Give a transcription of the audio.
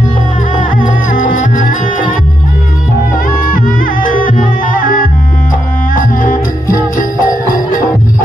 (no speech)